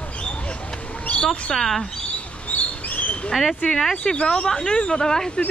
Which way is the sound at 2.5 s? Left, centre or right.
Left.